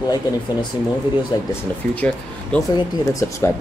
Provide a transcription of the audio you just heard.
Like, and if you want to see more videos like this in the future, don't forget to hit that subscribe.